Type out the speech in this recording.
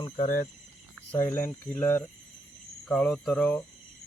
કરેત, silent killer, કાળો તરો.